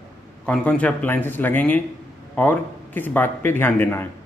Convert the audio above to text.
कौन कौन से अप्लायंसेस लगेंगे और किस बात पे ध्यान देना है।